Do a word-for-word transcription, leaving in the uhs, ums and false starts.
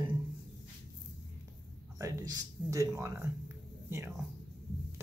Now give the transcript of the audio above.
I just didn't want to, you know,